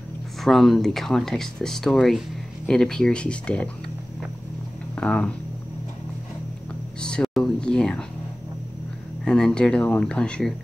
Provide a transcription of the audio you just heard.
from the context of the story, it appears he's dead. So yeah. And then Daredevil and Punisher.